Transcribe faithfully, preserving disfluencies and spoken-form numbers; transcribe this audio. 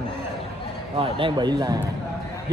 Rồi đang bị là.